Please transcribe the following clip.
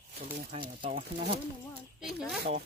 Có luôn hay là to nó. To.